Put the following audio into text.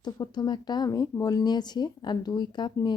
তো প্রথমে একটা আমি বোল নিয়েছি আর 2 কাপ নিয়ে।